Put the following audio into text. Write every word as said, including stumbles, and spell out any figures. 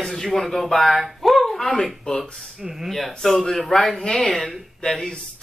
Since you want to go by Woo! Comic books, Mm-hmm. Yes. So the right hand that he's